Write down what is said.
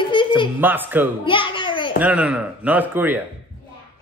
It's Moscow. Yeah, I got it right. No. North Korea.